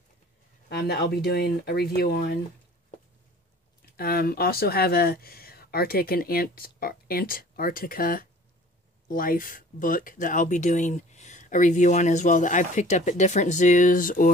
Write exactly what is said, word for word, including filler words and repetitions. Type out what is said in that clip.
Um, that I'll be doing a review on. Um, also have a Arctic and Ant Antarctica Life book that I'll be doing a review on as well, that I picked up at different zoos or.